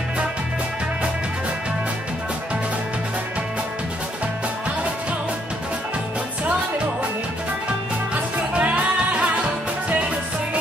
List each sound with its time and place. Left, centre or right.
8.1 s music: right